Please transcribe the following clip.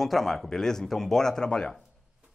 Contramarco, beleza? Então bora trabalhar.